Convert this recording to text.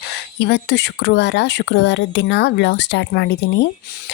ಇವತ್ತು ಶುಕ್ರವಾರ, ಶುಕ್ರವಾರದ ದಿನ ವ್ಲಾಗ್ ಸ್ಟಾರ್ಟ್ ಮಾಡಿದ್ದೀನಿ.